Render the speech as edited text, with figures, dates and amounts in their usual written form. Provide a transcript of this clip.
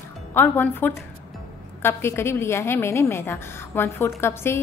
और 1/4 कप के करीब लिया है मैंने मैदा। 1/4 कप से